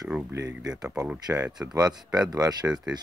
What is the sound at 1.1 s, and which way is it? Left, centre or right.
Speech, centre.